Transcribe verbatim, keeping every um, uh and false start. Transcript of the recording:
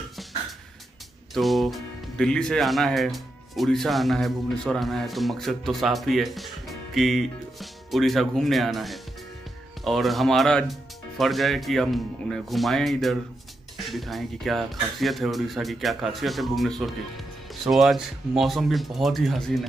तो दिल्ली से आना है, उड़ीसा आना है, भुवनेश्वर आना है, तो मकसद तो साफ ही है कि उड़ीसा घूमने आना है। और हमारा फ़र्ज़ है कि हम उन्हें घुमाएं, इधर दिखाएं कि क्या खासियत है उड़ीसा की, क्या खासियत है भुवनेश्वर की। सो आज मौसम भी बहुत ही हसीन है।